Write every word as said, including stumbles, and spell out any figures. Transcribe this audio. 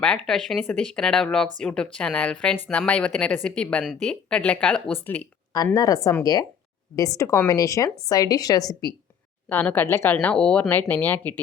Back to Ashwini Satish Kannada Vlogs YouTube channel. Friends, ನಮ್ಮ ಇವತ್ತಿನ recipe ಬಂದು ಕಡಲೆಕಾಳು ಉಸ್ಲಿ. ಅನ್ನ ರಸಮ್ಗೆ best combination side dish recipe. ನಾನು ಕಡಲೆಕಾಳನ್ನ ಓವರ್ ನೈಟ್ ನೆನೆ ಹಾಕಿಟ್ಟಿದ್ದೆ.